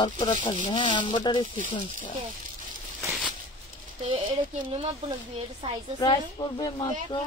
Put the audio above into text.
করা থাকবে। হ্যাঁ, এমব্রয়ডারি সিকোয়েন্স। তো এটা কি এমনি মাপবো না? এটা সাইজ আছে। প্রাইস পড়বে মাত্র।